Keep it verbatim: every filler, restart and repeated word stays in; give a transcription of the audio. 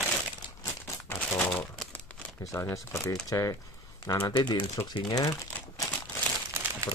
atau misalnya seperti C. Nah, nanti di instruksinya seperti